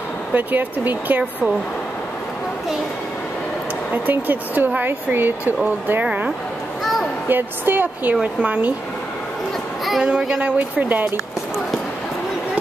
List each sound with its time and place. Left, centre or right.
0.3 s speech: right
3.9 s speech: right
6.8 s a sound: centre
7.2 s speech: right
10.0 s speech: centre
10.8 s speech: right